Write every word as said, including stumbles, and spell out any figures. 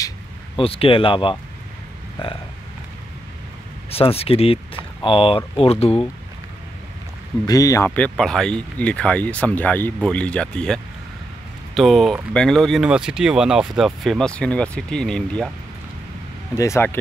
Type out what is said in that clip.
उसके अलावा संस्कृत और उर्दू भी यहाँ पे पढ़ाई लिखाई समझाई बोली जाती है। तो Bangalore University one of the famous university in India, जैसा कि।